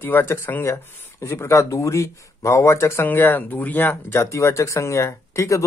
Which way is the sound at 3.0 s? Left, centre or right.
Left.